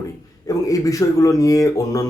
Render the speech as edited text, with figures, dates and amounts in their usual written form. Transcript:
এবং এই বিষয়গুলো নিয়ে অন্যান্য।